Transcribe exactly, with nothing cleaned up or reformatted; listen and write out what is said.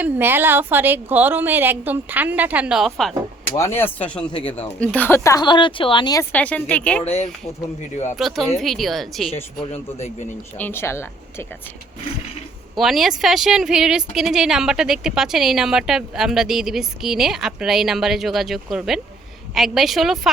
মেলা অফারে, গরমের একদম ঠান্ডা ঠান্ডা offer. One years fashion থেকে দাও। তো আবার হচ্ছে one years fashion থেকে। পরের প্রথম ভিডিও। প্রথম ভিডিও, জি। শেষ পর্যন্ত দেখবেন ইনশাআল্লাহ। ইনশাল্লাহ, ঠিক আছে। One years fashion ভিডিওর স্ক্রিনে যে নাম্বারটা দেখতে পাচ্ছেন, এই নাম্বারটা আমরা দিয়ে দিবি স্ক্রিনে, আপনারা এই নাম্বারে যোগাযোগ করবেন। এক বাই ষোলো।